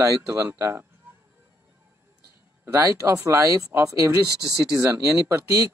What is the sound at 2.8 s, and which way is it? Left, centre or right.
Speech, right.